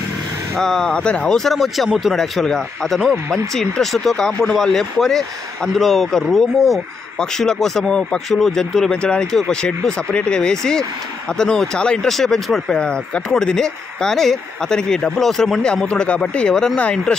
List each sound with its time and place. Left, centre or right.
0.6 s speech: centre
1.4 s speech: centre